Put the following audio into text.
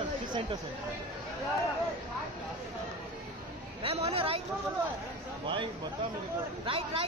Center sir. Ma'am on right. भाई बता मेरे को। Right.